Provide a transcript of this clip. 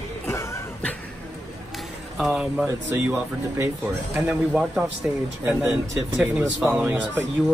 And so you offered to pay for it. And then we walked off stage, and then Tiffany was following us. But you